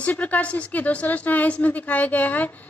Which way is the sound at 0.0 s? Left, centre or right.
Centre.